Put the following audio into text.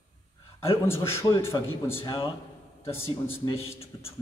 All unsere Schuld vergib uns, Herr, dass sie uns nicht betrübe.